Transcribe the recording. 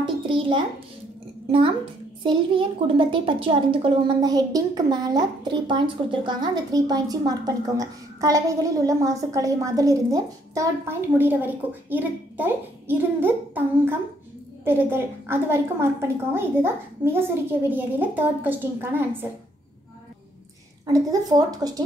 43ல் நாம் செல்வியன் குடும்பத்தை பற்றி அறிந்து கொள்வோம். அந்த ஹெட்டிங்க்கு மேலே 3 பாயிண்ட்ஸ் கொடுத்துருக்காங்க. அந்த 3 பாயிண்ட்ஸையும் மார்க் பண்ணிக்கோங்க. கலவைகளில் உள்ள மாசுக்களையும் அதிலிருந்து தேர்ட் பாயிண்ட் முடிகிற வரைக்கும் இருத்தல், இருந்து தங்கம் பெறுதல், அது வரைக்கும் மார்க் பண்ணிக்கோங்க. இதுதான் மிக சுருக்கிய விடியலில் தேர்ட் கொஸ்டினுக்கான ஆன்சர். அடுத்தது ஃபோர்த் கொஸ்டின்.